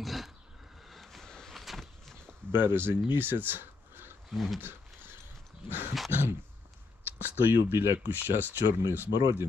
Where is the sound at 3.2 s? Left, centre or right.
Right.